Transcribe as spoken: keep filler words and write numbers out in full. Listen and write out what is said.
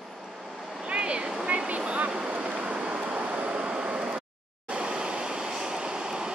ផ្លែផ្លែពីរប្រអប់។